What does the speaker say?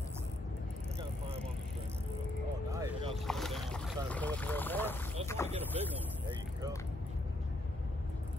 I got 5 on this thing. Oh, nice. I got to slow down. Trying to pull up a little more? I just want to get a big one. There you go.